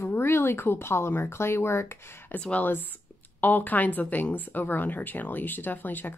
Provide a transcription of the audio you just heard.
Really cool polymer clay work, as well as all kinds of things over on her channel. You should definitely check